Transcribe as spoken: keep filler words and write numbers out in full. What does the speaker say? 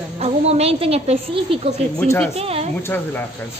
¿Algún momento en específico que Sí, muchas, signifique? Muchas de las canciones.